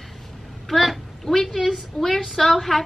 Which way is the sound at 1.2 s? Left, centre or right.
Centre.